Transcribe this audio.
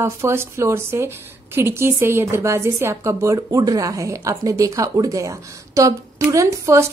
first floor से खिड़की से या दरवाजे से आपका बर्ड उड़ रहा है, आपने देखा उड़ गया, तो आप तुरंत फर्स्ट